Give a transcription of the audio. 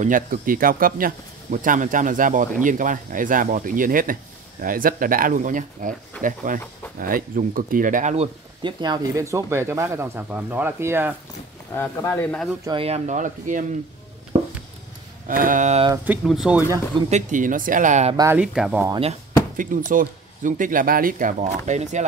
Nhật cực kỳ cao cấp nhá. 100% là da bò tự nhiên các bác này. Đấy, da bò tự nhiên hết này. Đấy, rất là đã luôn các bác nhá. Đấy, đây các bác này. Đấy, dùng cực kỳ là đã luôn. Tiếp theo thì bên shop về cho bác cái dòng sản phẩm đó là cái các bác lên mã giúp cho em đó là cái em phích đun sôi nhá. Dung tích thì nó sẽ là 3 lít cả vỏ nhá. Phích đun sôi, dung tích là 3 lít cả vỏ. Đây nó sẽ là.